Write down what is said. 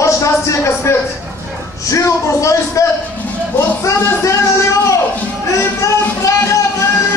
Щастие, късмет! Живо прозори смет! От 70 на ливо! И през прага.